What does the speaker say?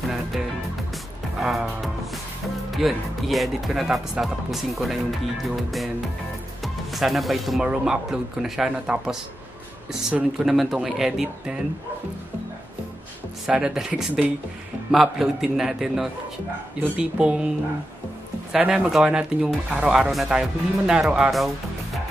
Natin. Yun, i-edit ko na tapos tatapusin ko na yung video. Then, sana by tomorrow ma-upload ko na siya, no? Tapos, susunod ko naman tong i-edit din. Sana the next day, ma-upload din natin, no? Yung tipong, sana magawa natin yung araw-araw na tayo. Hindi man araw-araw.